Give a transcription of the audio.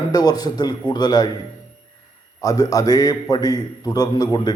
2 വർഷത്തിൽ കൂടുതലായി അത് അതേപടി തുടർന്നുകൊണ്ടിരിക്കുന്നു.